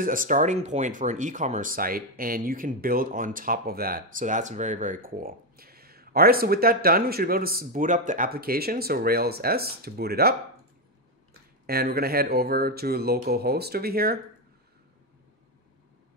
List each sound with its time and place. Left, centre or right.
0.0 s speech: right
11.6 s speech: right